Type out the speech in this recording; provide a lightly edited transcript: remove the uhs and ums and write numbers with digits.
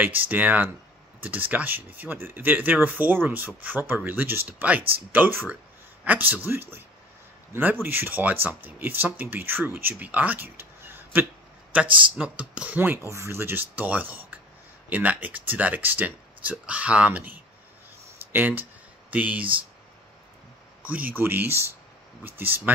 Breaks down the discussion. If you want, there are forums for proper religious debates. Go for it. Absolutely. Nobody should hide something. If something be true, it should be argued. But that's not the point of religious dialogue to that extent, to harmony. And these goody-goodies with this